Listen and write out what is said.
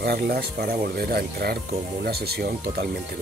Cerrarlas para volver a entrar como una sesión totalmente nueva.